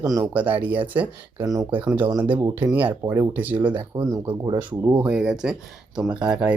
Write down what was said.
নৌকা দাঁড়িয়ে আছে, কারণ নৌকা এখন জগন্নাথ দেব ওঠেনি, আর পরে উঠেছিল। দেখো নৌকা ঘোরা শুরুও হয়ে গেছে। তোমরা কারা কারা।